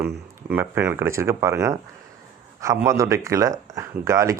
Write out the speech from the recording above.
Map எங்களுக்கு கிடச்சிருக்கு பாருங்கள். ஹம்பாந்தோட்டை கீழே காலி.